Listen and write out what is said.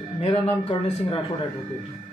मेरा नाम करणी सिंह राठौड़ एडवोकेट है।